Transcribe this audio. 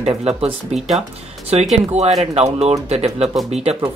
Developers beta. So you can go ahead and download the developer beta.